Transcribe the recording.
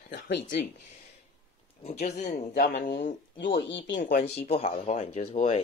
然后以至于你就是你知道吗？你如果医病关系不好的话，你就是会。